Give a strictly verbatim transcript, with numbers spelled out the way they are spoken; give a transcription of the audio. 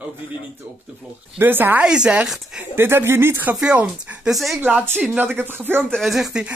Ook die die niet op de vlog. Dus hij zegt: "Dit heb je niet gefilmd." Dus ik laat zien dat ik het gefilmd heb. En zegt hij,